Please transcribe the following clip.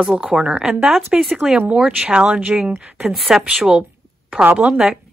Puzzle Corner, and that's basically a more challenging conceptual problem that